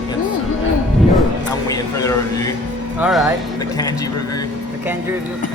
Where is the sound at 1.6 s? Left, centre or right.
Centre.